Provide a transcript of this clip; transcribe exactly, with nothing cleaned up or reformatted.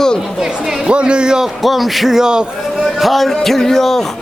Konu yok, komşu yok, parti yok.